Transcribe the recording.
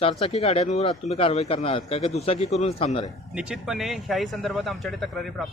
चारचाकी गाड्यांवर आज तुम्ही कारवाई करणार आहात का, का दुचाकी करूनच थांबणार आहे? निश्चितपणे ह्याही संदर्भात आमच्याकडे तक्रारी प्राप्त.